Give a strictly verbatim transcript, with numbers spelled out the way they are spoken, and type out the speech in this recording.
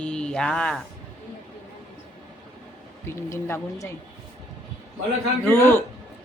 या पिन गिन लागून जाईल. मला सांगशील रू.